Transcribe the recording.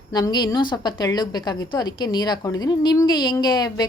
ನಮಗೆ ಇನ್ನೂ ಸ್ವಲ್ಪ ತೆಳ್ಳಗೆ ಬೇಕಾಗಿತ್ತು, ಅದಕ್ಕೆ ನೀರು ಹಾಕ್ಕೊಂಡಿದ್ದೀನಿ. ನಿಮಗೆ ಹೆಂಗೆ ಬೇಕು.